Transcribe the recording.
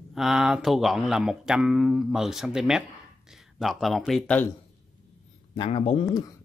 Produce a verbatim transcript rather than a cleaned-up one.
À, thu gọn là một trăm mười xăng ti mét, đọt là một ly tư, nặng là bốn.